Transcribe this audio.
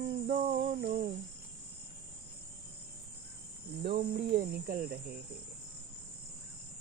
दोनों लोमड़िए निकल रहे हैं।